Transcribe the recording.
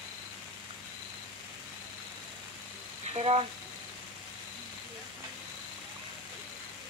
Kerem.